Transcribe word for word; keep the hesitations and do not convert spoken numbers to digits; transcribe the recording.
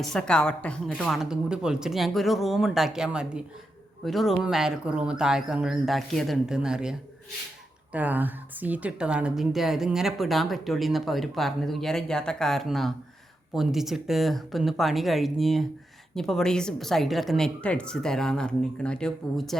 പൈസ ആവട്ടെ, ഇങ്ങോട്ട് വേണതും കൂടി പൊളിച്ചിട്ട് ഞങ്ങൾക്കൊരു റൂം ഉണ്ടാക്കിയാൽ മതി. ഒരു റൂം മേലക്ക് റൂം താഴേക്ക് ഞങ്ങൾ ഉണ്ടാക്കിയതുണ്ടെന്നറിയാം കേട്ടാ. സീറ്റ് ഇട്ടതാണ് ഇതിന്റെ. ഇതിങ്ങനെ ഇപ്പം ഇടാൻ പറ്റുള്ളൂ എന്നപ്പോൾ അവർ പറഞ്ഞത്. ഉയരമില്ലാത്ത കാരണമാണ് പൊന്തിച്ചിട്ട്. ഇപ്പം ഇന്ന് പണി കഴിഞ്ഞ് ഇനിയിപ്പോൾ ഇവിടെ ഈ സൈഡിലൊക്കെ നെറ്റടിച്ച് തരാമെന്ന് പറഞ്ഞിരിക്കണം. മറ്റേ പൂച്ച.